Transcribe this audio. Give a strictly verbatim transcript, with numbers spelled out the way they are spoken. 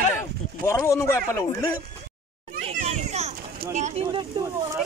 പുറമൊന്നും കുഴപ്പമില്ല, ഉള്ളു.